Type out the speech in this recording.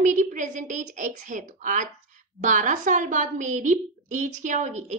मेरी present as x है तो आज 12 साल बाद मेरी एज क्या होगी?